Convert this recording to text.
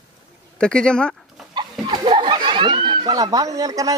ᱛᱟᱹᱠᱤᱡᱮᱢ ᱦᱟᱸᱜ᱾ ᱥᱟᱞᱟ ᱵᱟᱝ ᱧᱮᱞ ᱠᱟᱱᱟ᱾